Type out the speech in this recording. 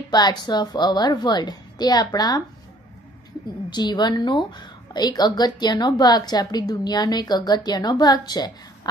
Parts of our world. તે આપણા જીવનનું એક અગત્યનો ભાગ છે, આપણી દુનિયાનો એક અગત્યનો ભાગ છે.